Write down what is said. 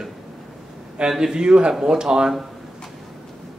And if you have more time,